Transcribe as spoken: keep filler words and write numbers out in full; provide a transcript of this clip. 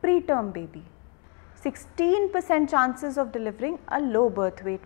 Preterm baby, sixteen percent chances of delivering a low birth weight.